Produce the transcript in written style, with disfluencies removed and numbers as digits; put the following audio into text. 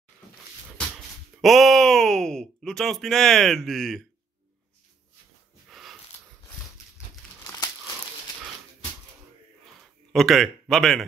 Oh! Luciano Spinelli! Ok, va bene.